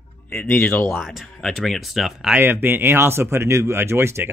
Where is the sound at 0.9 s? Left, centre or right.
Centre.